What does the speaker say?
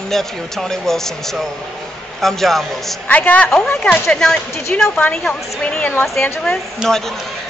Nephew, Tony Wilson, so I'm John Wilson. I got you. Now, did you know Bonnie Hilton Sweeney in Los Angeles? No, I didn't.